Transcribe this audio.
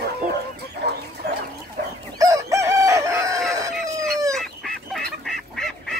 (no speech)